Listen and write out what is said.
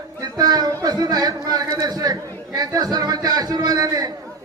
इथं उपस्थित आहेत मार्गदर्शक, यांच्या सर्वांच्या आशीर्वादाने.